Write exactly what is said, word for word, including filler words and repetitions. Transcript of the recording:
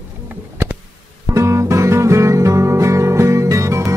(no speech)